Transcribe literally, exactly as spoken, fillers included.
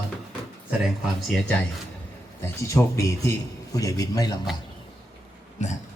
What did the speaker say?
แสดงความเสียใจ แต่ที่โชคดีที่ผู้ใหญ่วินไม่ลำบาก นะฮะ